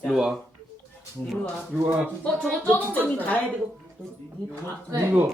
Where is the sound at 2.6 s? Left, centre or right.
Left.